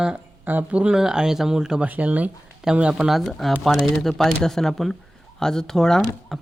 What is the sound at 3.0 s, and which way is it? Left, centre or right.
Speech, centre.